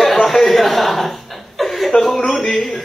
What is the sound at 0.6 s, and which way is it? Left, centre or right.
Chuckle, centre.